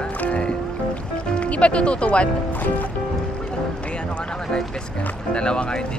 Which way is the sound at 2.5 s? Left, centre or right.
Left.